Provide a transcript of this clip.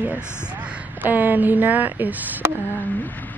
Yes. En hierna is